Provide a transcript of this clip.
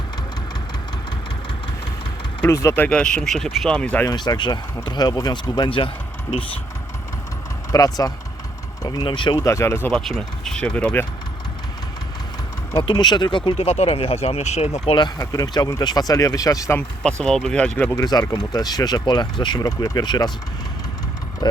Plus do tego jeszcze muszę się pszczołami zająć, także no trochę obowiązków będzie, plus praca. Powinno mi się udać, ale zobaczymy, czy się wyrobię. No tu muszę tylko kultywatorem wjechać. Mam jeszcze jedno pole, na którym chciałbym też facelię wysiać. Tam pasowałoby wjechać glebogryzarką, bo to jest świeże pole. W zeszłym roku je pierwszy raz.